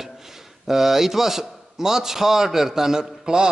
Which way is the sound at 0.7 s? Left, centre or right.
Centre.